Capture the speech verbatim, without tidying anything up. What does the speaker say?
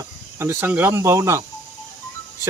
आणि संग्राम भावना.